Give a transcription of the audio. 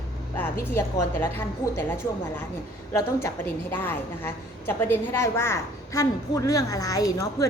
วิทยากรแต่ละท่านพูดแต่ละช่วงวาระเนี่ยเราต้องจับประเด็นให้ได้นะคะจับประเด็นให้ได้ว่าท่านพูดเรื่องอะไรเนาะเพื่อ